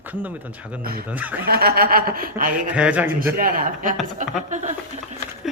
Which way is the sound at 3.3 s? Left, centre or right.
Right.